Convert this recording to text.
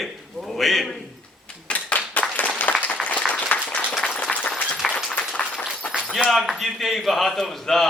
Були. Як дітей багато в залі.